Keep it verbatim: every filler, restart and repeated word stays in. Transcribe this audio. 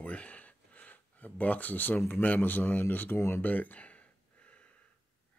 A box of something from Amazon that's going back.